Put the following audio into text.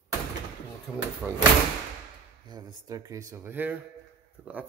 When you come in the front door, you have a staircase over here to go up.